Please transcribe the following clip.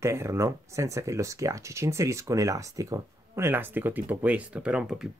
Interno, senza che lo schiacci, ci inserisco un elastico tipo questo, però un po' più